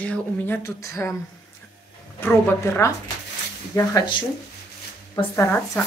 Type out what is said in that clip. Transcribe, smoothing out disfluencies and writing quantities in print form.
У меня тут проба пера. Я хочу постараться.